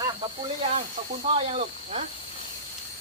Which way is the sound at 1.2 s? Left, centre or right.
Right.